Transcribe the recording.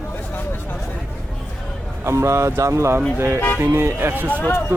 আমরা জানলাম যে তিনি 170।